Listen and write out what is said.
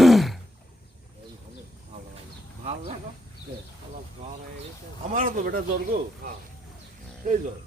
আমারও তো বেটা জ্বর গো, সেই জ্বর।